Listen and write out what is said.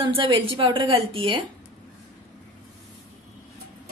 चमचा वेलची पावडर घालतीये.